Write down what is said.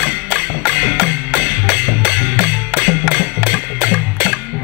(no speech)